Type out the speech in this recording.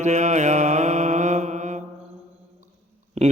ध्याया।